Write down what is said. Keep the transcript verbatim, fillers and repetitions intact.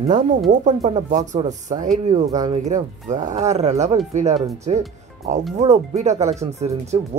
நாம ஓப்பன் பண்ண பாக்ஸோட சைட் வியூ காமிக்கிற வேற லெவல் ஃபீலாக இருந்துச்சு. அவ்வளோ பீட்டா கலெக்ஷன்ஸ் இருந்துச்சு.